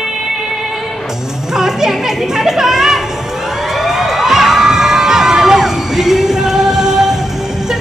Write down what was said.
ขอเสียงหน่อยสิคะทุกคน ฮีโร่